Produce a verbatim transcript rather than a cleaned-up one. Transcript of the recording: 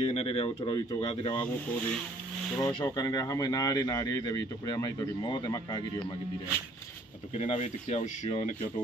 Na rĩrĩa ũtũro witũ ũgathira wa gũkũ thĩ, tũrocokanĩrĩra hamwe na arĩ na ariũ a Ithe witũ kũrĩa maithori mothe makagirio magithire. Na tũkĩrĩ na wĩtĩkia ũcio nĩkĩo.